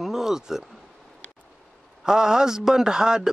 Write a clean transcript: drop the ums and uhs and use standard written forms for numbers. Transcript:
Knows them. Her husband had